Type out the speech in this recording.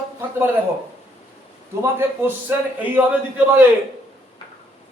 থাকতে পারে। দেখো, তোমাকে কোশ্চেন এইভাবে দিতে পারে।